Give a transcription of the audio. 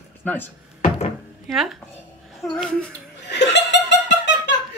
It's nice. Yeah?